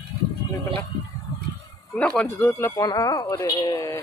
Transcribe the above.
இன்னும் கொஞ்சம் தூரத்தில் போனால் ஒரு.